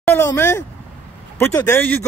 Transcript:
Alone, man. Put your, there you go.